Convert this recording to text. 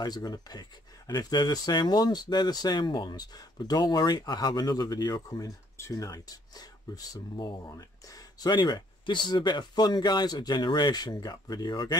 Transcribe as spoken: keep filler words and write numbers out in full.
Are going to pick. And if they're the same ones, they're the same ones. But don't worry, I have another video coming tonight with some more on it. So anyway, this is a bit of fun, guys, a generation gap video again.